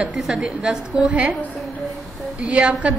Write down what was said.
31 अगस्त को है। ये आपका।